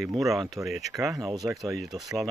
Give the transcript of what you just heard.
Murán to riečka, naozaj, ktorá ide do Slaného.